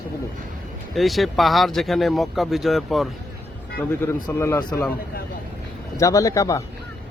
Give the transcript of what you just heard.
এই সেই পাহাড় যেখানে মক্কা বিজয়ের পর নবী করিম সাল্লাল্লাহু সাল্লাম, জাবালে কাবা।